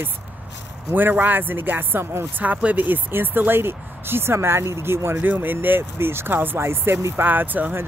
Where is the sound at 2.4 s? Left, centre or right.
Right.